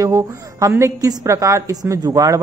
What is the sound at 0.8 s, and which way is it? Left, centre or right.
Speech, right.